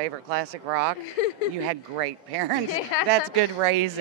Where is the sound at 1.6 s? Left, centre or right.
Right.